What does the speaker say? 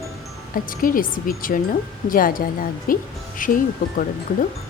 আজকের রেসিপির জন্য যা যা লাগবে সেই উপকরণগুলো।